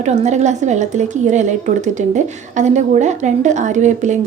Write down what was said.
ഒരു 1.5 ഗ്ലാസ് വെള്ളത്തിലേക്ക് ഈ ഒരു ഇല ഇട്ട് കൊടുത്തിട്ടുണ്ട്. അതിന്റെ കൂടെ 2 ആര്യവേപ്പിലയും.